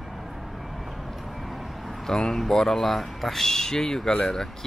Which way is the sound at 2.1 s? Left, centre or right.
Centre.